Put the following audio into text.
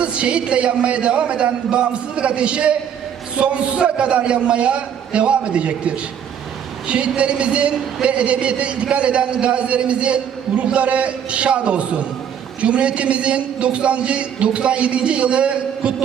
Şehitle yanmaya devam eden bağımsızlık ateşi sonsuza kadar yanmaya devam edecektir. Şehitlerimizin ve edebiyete intikal eden gazilerimizin ruhları şad olsun. Cumhuriyetimizin 90. 97. yılı kutlu.